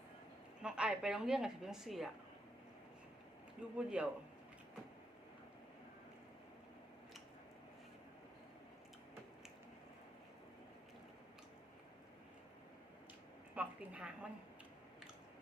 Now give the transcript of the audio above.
น้องไอายไปโรงเรียนก็สิเป็นจั่งซี้ล่ะ อยู่ผู้เดียว มักกินหางมัน